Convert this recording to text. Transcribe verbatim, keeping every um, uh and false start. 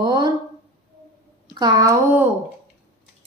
Cow.